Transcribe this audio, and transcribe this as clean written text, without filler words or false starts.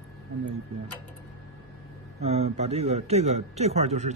放在一边。把这块就是。